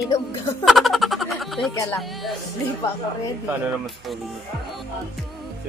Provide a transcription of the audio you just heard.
Inom ka. Teka lang. Di pa ako ready. Sana naman sa tubig niyo.